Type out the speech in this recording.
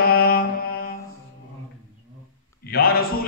یا رسول۔